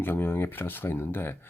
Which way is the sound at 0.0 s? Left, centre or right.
Left.